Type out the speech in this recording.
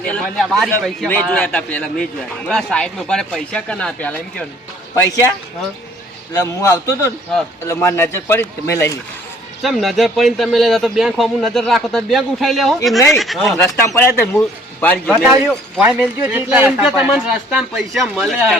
મને મારી પૈસા મેં જોયા હતા પેલા, મેં જોયા હતા. બધા સાઈડમાં ઉભા રહે, પૈસા કના પેલા એમ કયો ને. પૈસા? હા. એટલે હું આવતો હતો ને, એટલે મારી નજર પડી તો મેં લઈ લીધી. ચમ નજર પડીને તમે લઈ તો બેંક હોમું નજર રાખો તો બેંક ઉઠાઈ લે હો. એમ નહીં, રસ્તામાં પડ્યા તો હું બહાર ગયો. બતાવ્યું ભાઈ મેલજો. એટલે એમ કે તમને રસ્તામાં પૈસા મળે.